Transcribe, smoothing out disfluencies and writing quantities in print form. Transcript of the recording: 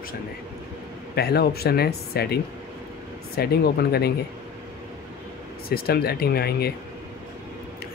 Option है। पहला option है setting. Setting open करेंगे, सिस्टम सेटिंग में आएंगे।